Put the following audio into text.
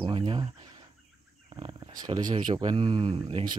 Dukungannya. Sekali saya ucapkan yang